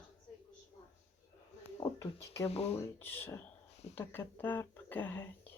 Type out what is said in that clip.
Отут тільки болить ще. І таке терпке геть.